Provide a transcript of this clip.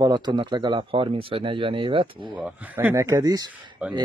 Balatonnak legalább 30 vagy 40 évet, Uha. Meg neked is.